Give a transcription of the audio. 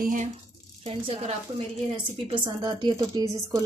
हैं। फ्रेंड्स, अगर आपको मेरी ये रेसिपी पसंद आती है तो प्लीज़ इसको।